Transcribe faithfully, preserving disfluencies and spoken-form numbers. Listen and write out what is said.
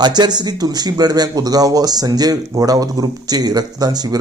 आचार्य श्री तुलसी blood bank Udgaon व संजय घोडावत ग्रुपचे रक्तदान शिबिर.